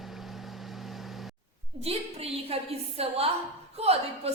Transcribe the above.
Дід приїхав із села, ходить по